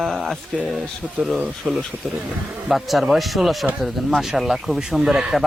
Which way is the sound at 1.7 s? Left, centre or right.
Right.